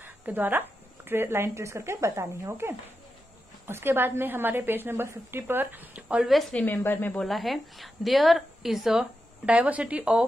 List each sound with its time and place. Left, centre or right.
0.0 s a woman's voice: right
6.1 s a woman's voice: centre
6.6 s speech: left
7.2 s a woman's voice: centre
9.5 s speech: centre